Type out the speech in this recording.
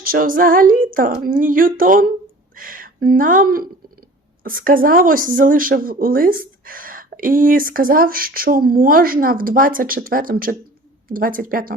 Що взагалі-то Ньютон нам сказав, ось залишив лист і сказав, що можна в 24-му чи 25-му.